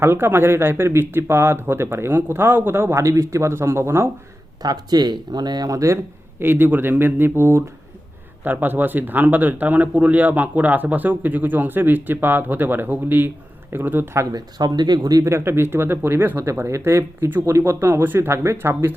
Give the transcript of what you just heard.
হালকা মাঝারি টাইপের বৃষ্টিপাত হতে পারে এবং কোথাও কোথাও ভারী বৃষ্টিপাতের সম্ভাবনাও থাকছে। মানে আমাদের এই দিকগুলোতে মেদিনীপুর, তার পাশাপাশি ধানবাদের, তার মানে পুরুলিয়া, বাঁকুড়া আশেপাশেও কিছু কিছু অংশে বৃষ্টিপাত হতে পারে। হুগলি এগুলো তো থাকবে। সব দিকে ঘুরিয়ে ফিরে একটা বৃষ্টিপাতের পরিবেশ হতে পারে। এতে কিছু পরিবর্তন অবশ্যই থাকবে। 26।